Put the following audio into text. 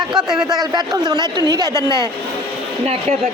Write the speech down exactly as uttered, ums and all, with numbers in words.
কত কত পেট কমছে না, একটু নিয়ে গাই দেন না। না খেতে।